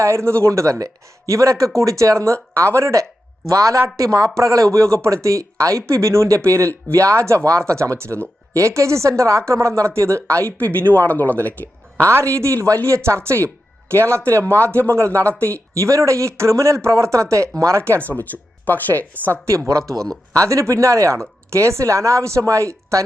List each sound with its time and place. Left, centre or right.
0.0 s a woman's voice: right
11.1 s speech: left
11.4 s a sound: left
12.0 s speech: right
18.3 s speech: left
19.5 s speech: right
19.8 s speech: centre
20.3 s speech: right